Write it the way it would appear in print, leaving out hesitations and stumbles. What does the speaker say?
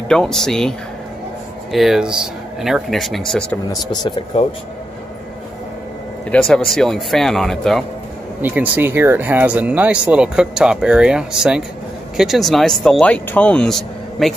Don't see is an air conditioning system in this specific coach. It does have a ceiling fan on it though. And you can see here it has a nice little cooktop area, sink. Kitchen's nice. The light tones make